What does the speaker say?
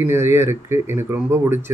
நிறைய இருக்குது. எனக்கு ரொம்ப பிடிச்ச.